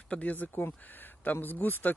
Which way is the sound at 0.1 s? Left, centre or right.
Left.